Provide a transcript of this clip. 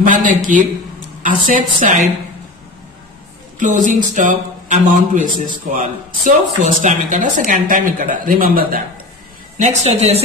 మనకి asset side closing stock amount వేసేసుకోవాలి. So first time ఇక్కడ, సెకండ్ టైం ఇక్కడ, remember that. Next వచ్చేసి.